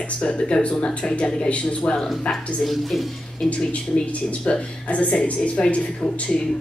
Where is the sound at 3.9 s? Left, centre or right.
Left.